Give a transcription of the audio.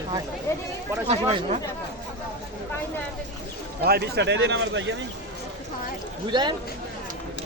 ভাই 20টা দিন আমার যাই আমি। বুঝলেন।